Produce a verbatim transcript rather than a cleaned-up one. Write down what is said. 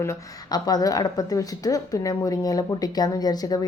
അപ്പോൾ അത് അടുപ്പത്ത് വെച്ചിട്ട് പിന്നെ മുരിങ്ങയില പൊട്ടിക്കാമെന്ന് വിചാരിച്ചൊക്കെ.